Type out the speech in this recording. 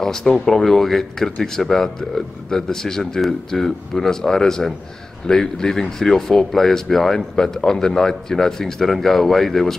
I still probably will get critics about the decision to Buenos Aires and leaving 3 or 4 players behind, but on the night, things didn't go away. There was